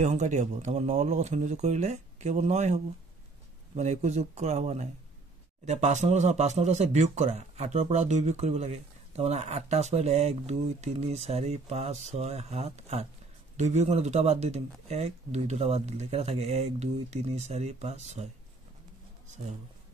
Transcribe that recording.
সংখ্যাটি হ'ব। তাৰমানে 9ৰ লগত 0 যোগ কৰিলে কি হ'ব? 9 হ'ব, মানে একো যোগ কৰা হোৱা নাই। এতিয়া 5 নম্বৰ চাওঁ। 5 নম্বৰটো আছে বিয়োগ কৰা। 8ৰ পৰা 2 বিয়োগ কৰিব লাগে। তাৰমানে 8টা পাৰিলে 1, 2, 3, 4, 5, 6, 7, 8। 2 বিয়োগ মানে দুটা বাদ দি দিম। 1, 2, দুটা বাদ দিলে কেইটা থাকে? 1, 2, 3, 4, 5, 6, 6 হ'ব।